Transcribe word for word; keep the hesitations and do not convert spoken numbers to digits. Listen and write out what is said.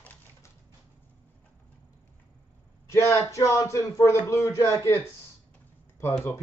Jack Johnson for the Blue Jackets. Puzzle.